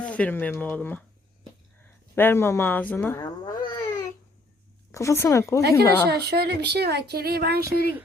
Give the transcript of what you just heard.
Aferin benim oğluma. Ver mama ağzına. Kafasına koyma. Arkadaşlar, şöyle bir şey var. Kediyi ben şöyle.